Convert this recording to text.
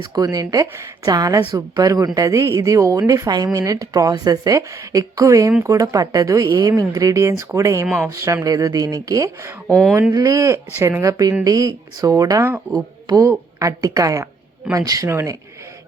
చేసుకుని తింటే చాలా సూపర్గా ఉంటుంది. ఇది ఓన్లీ 5 మినిట్ ప్రాసెసే, ఎక్కువ ఏం కూడా పట్టదు, ఏం ఇంగ్రీడియంట్స్ కూడా ఏం అవసరం లేదు దీనికి. ఓన్లీ శనగపిండి, సోడా, ఉప్పు, అరటికాయ, మంచి నూనె.